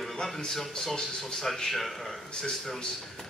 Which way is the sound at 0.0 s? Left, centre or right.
Centre.